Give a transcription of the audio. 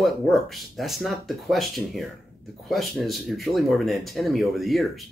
It works. That's not the question here. The question is, it's really more of an antinomy over the years.